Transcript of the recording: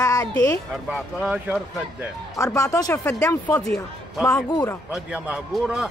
قد إيه؟ 14 فدان. 14 فدان فاضية مهجورة. فاضية مهجورة.